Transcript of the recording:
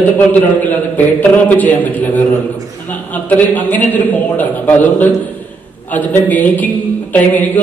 പോലത്തെ ഒരാൾക്കല്ലാതെ പേട്ട റാപ്പ് ചെയ്യാൻ പറ്റില്ല വേറൊരാൾക്കും. കാരണം അത്രയും അങ്ങനത്തെ ഒരു മോഡാണ്. അപ്പൊ അതുകൊണ്ട് അതിന്റെ മേക്കിംഗ് ടൈം എനിക്ക്.